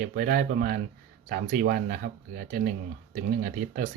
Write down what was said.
ก็บไว้ได้ประมาณ 3-4 วันนะครับหรืออาจจะ1 ถึง 1 อาทิตย์ถ้า